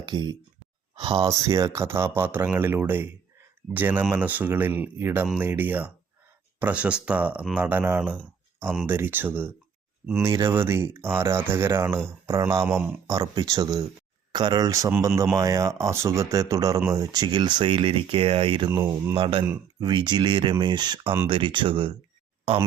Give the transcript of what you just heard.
ഹാസ്യ കഥാപാത്രങ്ങളിലൂടെ ജനമനസ്സുകളിൽ ഇടം നേടിയ പ്രശസ്ത നടനാണ് അന്തരിച്ചത്. നിരവധി ആരാധകരാണ് പ്രണാമം അർപ്പിച്ചത്. കരൾ സംബന്ധമായ അസുഖത്തെ തുടർന്ന് ചികിത്സയിലിരിക്കെയായിരുന്നു നടൻ വിജിലി രമേശ് അന്തരിച്ചത്.